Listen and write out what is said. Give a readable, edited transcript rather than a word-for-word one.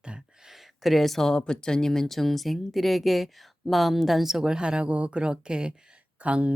그래서 부처님은 중생들에게 마음 단속을 하라고 그렇게